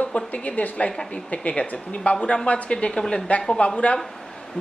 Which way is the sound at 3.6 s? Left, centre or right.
Left.